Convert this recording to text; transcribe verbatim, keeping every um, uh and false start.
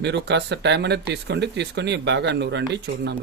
మీరు కాస్త టైం అనేది తీసుకోండి, తీసుకొని బాగా నూరండి చూర్ణం.